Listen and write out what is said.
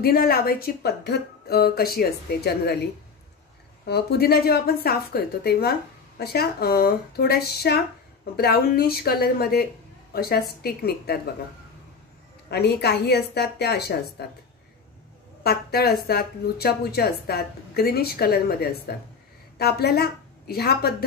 पुदिना लावायची पद्धत कशी असते जनरली? पुदिना जेव्हा आपण साफ करतो तेव्हा अशा थोड्याशा ब्राउनिश कलरमध्ये अशा स्टिक निघतात बघा, आणि काही असतात त्या अशा असतात, पातळ असतात, लुचापुचा असतात, ग्रीनिश कलरमध्ये असतात. तर आपल्याला ह्या पद्धत.